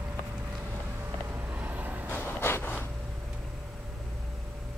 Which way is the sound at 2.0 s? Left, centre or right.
Left.